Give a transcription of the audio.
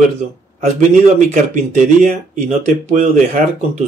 Has venido a mi carpintería y no te puedo dejar con tus